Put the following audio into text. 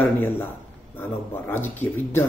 ಅಲ್ಲ, ನಾನೊಬ್ಬ ರಾಜಕೀಯ ವಿಜ್ಞಾನಿ.